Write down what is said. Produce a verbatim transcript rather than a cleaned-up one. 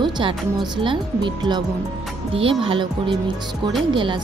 Chaat masala, bit লবণ দিয়ে ভালো করে মিক্স করে গ্লাস।